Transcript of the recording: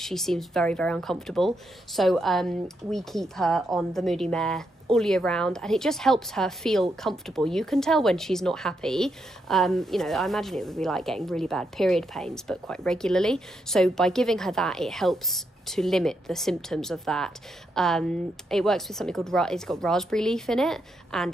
She seems very, very uncomfortable. So we keep her on the Moodimere all year round, and it just helps her feel comfortable. You can tell when she's not happy. You know, I imagine it would be like getting really bad period pains, but quite regularly. So by giving her that, it helps to limit the symptoms of that. It works with something called, it's got raspberry leaf in it, and